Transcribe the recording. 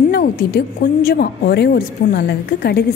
எண்ணெய் ஊற்றிட்டு கொஞ்சமாக ஒரே ஒரு ஸ்பூன் அளவுக்கு கடுகு.